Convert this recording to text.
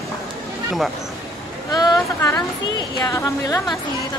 Mbak. Sekarang sih ya alhamdulillah masih.